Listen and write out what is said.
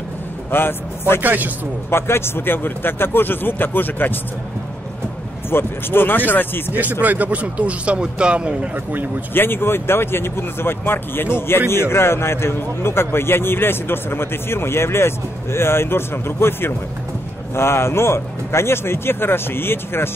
По качеству. По качеству, вот я говорю, такой же звук, такое же качество. Вот, что ну, наша российская. Если брать, допустим, ту же самую Таму какую-нибудь. Я не говорю, давайте я не буду называть марки, я не играю на этой, ну как бы, я не являюсь эндорсером этой фирмы, я являюсь эндорсером другой фирмы. Но, конечно, и те хороши, и эти хороши.